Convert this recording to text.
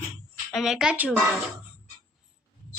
અને કચુંબર.